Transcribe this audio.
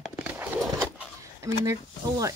I mean, they're a lot